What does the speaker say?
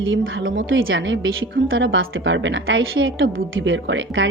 Lim ভালো মতোই জানে বেশিক্ষণ তারা বাঁচতে পারবে না, তাই সে একটা বুদ্ধি বের করে। গাড়ি।